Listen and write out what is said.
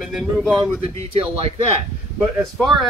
And then move on with a detail like that. But as far